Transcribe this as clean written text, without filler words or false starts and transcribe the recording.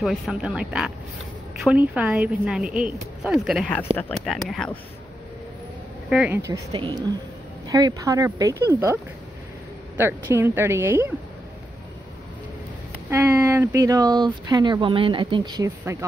Enjoy something like that. $25.98. It's always good to have stuff like that in your house. Very interesting. Harry Potter baking book, $13.38. And Beatles Pioneer Woman. I think she's like